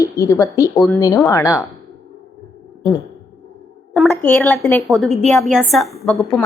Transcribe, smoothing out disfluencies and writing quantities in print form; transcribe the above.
21-നുമാണ്. ഇനി നമ്മുടെ കേരളത്തിലെ പൊതുവിദ്യാഭ്യാസ വകുപ്പ്.